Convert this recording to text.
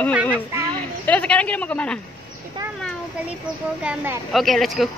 Panas tahu ini. Terus sekarang kita mau kemana? Kita mau beli buku gambar. Oke, let's go.